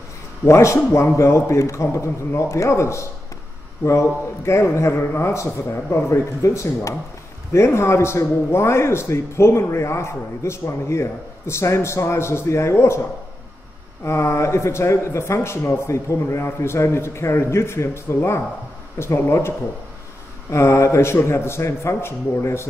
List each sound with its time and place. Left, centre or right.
0.5 s a man's voice: left
14.0 s a man's voice: left
20.5 s a man's voice: left